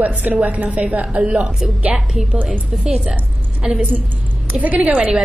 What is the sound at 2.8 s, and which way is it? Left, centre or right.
Speech, centre.